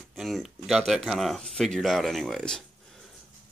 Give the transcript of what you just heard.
and got that kind of figured out anyways.